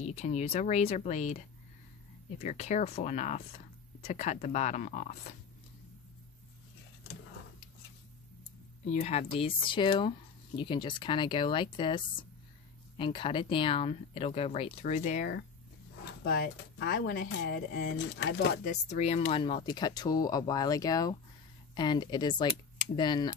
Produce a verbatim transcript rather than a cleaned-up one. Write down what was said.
You can use a razor blade if you're careful enough to cut the bottom off. You have these two. You can just kinda go like this and cut it down. It'll go right through there. But I went ahead and I bought this three in one multi-cut tool a while ago, and it has like been